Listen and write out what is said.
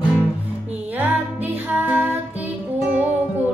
Niat di hatiku.